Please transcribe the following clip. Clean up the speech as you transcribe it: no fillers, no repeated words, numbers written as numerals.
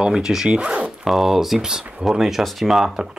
Veľmi teší. Zips v hornej časti má takúto